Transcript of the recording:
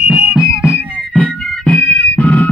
(no speech)